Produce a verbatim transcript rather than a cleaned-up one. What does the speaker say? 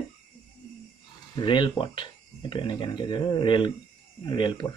ৰেলপথ। এইটো এনেকৈ এনেকৈ ৰেল ৰেলপথ।